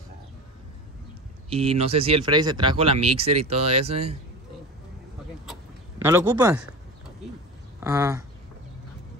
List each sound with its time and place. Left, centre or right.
1.5 s speech: centre
5.9 s speech: centre
7.8 s speech: centre